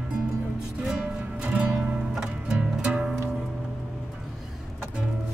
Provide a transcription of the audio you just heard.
É o destino.